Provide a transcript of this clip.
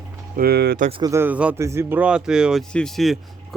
Так сказати, зібрати оці всі.